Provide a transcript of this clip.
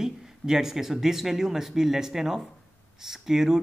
z square. So this value must be less than of square root.